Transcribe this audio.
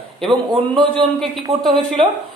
এবং অন্যজনকে কি করতে হয়েছিল?